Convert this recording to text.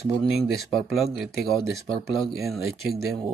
Morning the spark plug, I take out the spark plug and I check them.